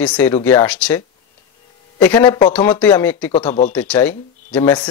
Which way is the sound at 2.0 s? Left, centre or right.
Centre.